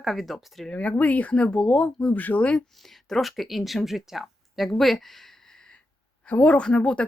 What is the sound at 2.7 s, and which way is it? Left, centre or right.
Speech, centre.